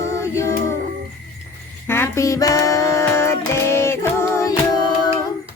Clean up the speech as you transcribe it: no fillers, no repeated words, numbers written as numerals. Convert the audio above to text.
You. Happy birthday to you.